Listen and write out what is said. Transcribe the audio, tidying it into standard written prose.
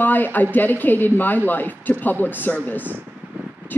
Why I dedicated my life to public service.